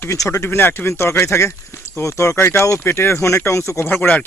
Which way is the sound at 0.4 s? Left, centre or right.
Left.